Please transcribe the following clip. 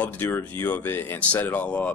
Love to do a review of it and set it all up.